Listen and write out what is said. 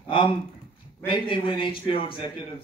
Lately, when HBO executives